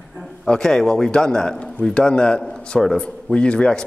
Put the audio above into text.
Okay, well, we've done that. We've done that, sort of. We use React.